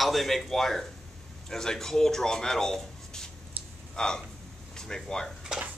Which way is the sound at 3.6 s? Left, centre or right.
Right.